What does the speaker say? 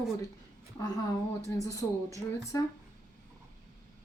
Ага, от він засолоджується.